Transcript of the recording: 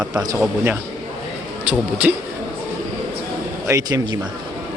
맞다. 저거 뭐냐? 저거 뭐지? ATM기만.